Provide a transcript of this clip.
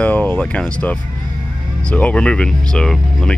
All that kind of stuff. So, oh, we're moving. So let me